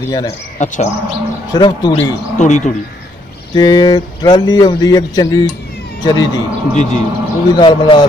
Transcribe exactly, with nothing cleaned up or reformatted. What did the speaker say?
نیں۔ اچھا۔ صرف توڑی۔ توڑی توڑی۔ تے ٹرالی آؤندی اک چنگی چری دی۔ جی جی۔ اوہ وی نال ملا۔